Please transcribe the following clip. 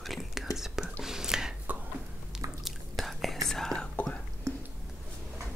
Conta essa água.